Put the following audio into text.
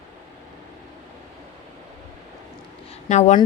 நான் 1